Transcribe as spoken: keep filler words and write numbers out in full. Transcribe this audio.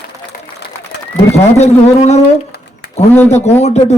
ఇప్పుడు స్వాతంత్రం ఎవరు ఉన్నారు? కొండంత కోమటిరెడ్డి.